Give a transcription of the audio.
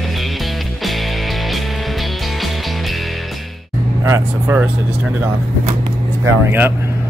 Alright, so first I just turned it on. It's powering up.